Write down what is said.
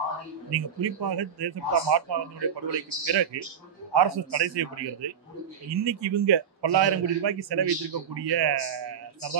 நீங்கள் குறிப்பாக தேசப்பிதா மகாத்மா காந்தியினுடைய படுகொலைக்கு பிறகு RSS தடை செய்யப்படுகிறது. இன்னைக்கு இவங்க பல்லாயிரம் கோடி ரூபாய்க்கு செலவைத்திருக்கக்கூடிய சர்தார்.